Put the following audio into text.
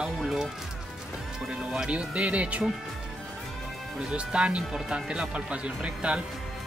Óvulo por el ovario derecho, por eso es tan importante la palpación rectal.